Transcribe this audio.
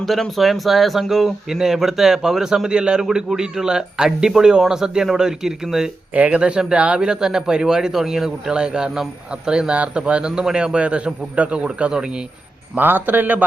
സാന്ത്വനം സ്വയം സഹായ സംഘവും പിന്നെ ഇവിടുത്തെ പൗരസമിതി എല്ലാവരും കൂടി കൂടിയിട്ടുള്ള അടിപൊളി ഓണസദ്യയാണ് ഇവിടെ ഒരുക്കിയിരിക്കുന്നത്. ഏകദേശം രാവിലെ തന്നെ പരിപാടി തുടങ്ങിയാണ് കുട്ടികളെ. കാരണം അത്രയും നേരത്തെ 11 മണിയാകുമ്പോൾ ഏകദേശം ഫുഡൊക്കെ കൊടുക്കാൻ തുടങ്ങി. മാത്രമല്ല,